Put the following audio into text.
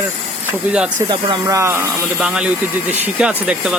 Showpiece আছে। তারপর আমরা আমাদের বাঙালি ঐতিহ্যের যে শিকা আছে দেখতে পাচ্ছি।